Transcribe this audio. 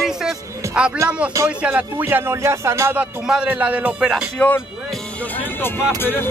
Dices, hablamos hoy si a la tuya no le has sanado a tu madre la de la operación. Lo siento, pa, pero es